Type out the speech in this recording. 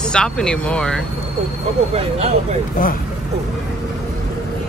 Stop anymore.